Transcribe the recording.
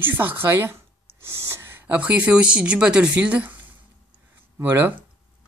Du Far Cry. Après, il fait aussi du Battlefield. Voilà.